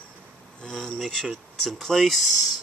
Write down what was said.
And make sure it's in place.